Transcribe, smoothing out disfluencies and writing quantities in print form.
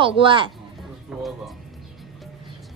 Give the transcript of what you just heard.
好乖。这是桌子。